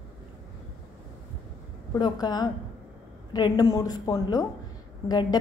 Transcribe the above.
ఇప్పుడు ఒక 2-3 స్పూన్లు గడ్డ.